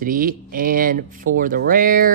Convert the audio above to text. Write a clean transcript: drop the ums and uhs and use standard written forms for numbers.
And for the rare,